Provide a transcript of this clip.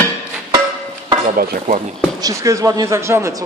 Zobacz, jak ładnie. Wszystko jest ładnie zagrzane, co?